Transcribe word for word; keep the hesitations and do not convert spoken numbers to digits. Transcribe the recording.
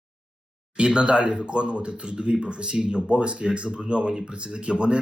І надалі виконувати трудові і професійні обов'язки як заброньовані працівники. Вони